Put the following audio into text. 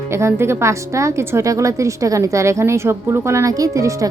এখান থেকে 5টা কি 6টা কলা 30 টাকা নিত, আর এখানে এই সবগুলো কলা নাকি 30 টাকা।